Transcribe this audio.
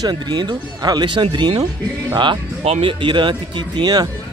Alexandrino, tá? Um almirante que tinha